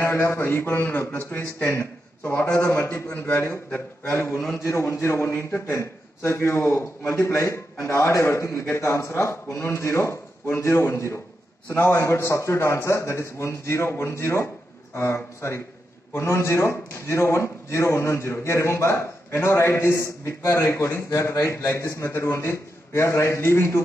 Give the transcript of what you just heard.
Value of equivalent plus 2 is 10. So what are the multiple value? That value 110101 into 10. So if you multiply and add everything, you get the answer of 1101010. So now I am going to substitute the answer, that is 1010, 110 01 0 110. Here remember, when you write this bit pair recoding, we have to write like this method only. We have to write leaving two.